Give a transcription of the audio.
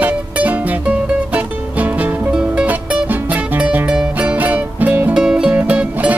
(no speech)